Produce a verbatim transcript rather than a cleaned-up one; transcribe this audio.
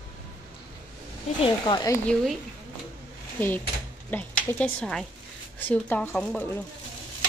Tiếp theo coi ở dưới thì đây, cái trái xoài siêu to khổng bự luôn.